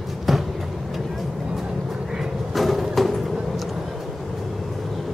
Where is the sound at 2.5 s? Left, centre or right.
Centre.